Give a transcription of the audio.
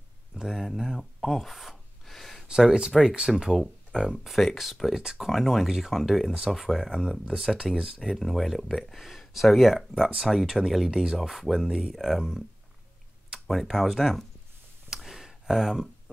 They're now off. So it's a very simple fix, but it's quite annoying because you can't do it in the software and the setting is hidden away a little bit. So yeah, that's how you turn the LEDs off when it powers down.